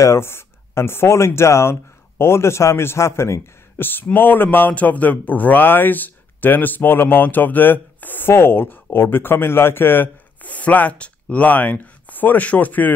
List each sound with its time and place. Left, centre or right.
0.0 s speech: left
3.8 s speech: left